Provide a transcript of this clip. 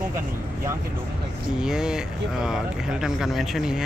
ये Hilton convention ही है।